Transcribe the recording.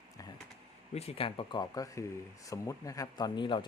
นะฮะ วิธีการประกอบก็คือสมมุตินะครับ ตอนนี้เราจะ